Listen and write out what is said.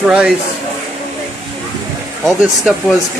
Rice. All this stuff was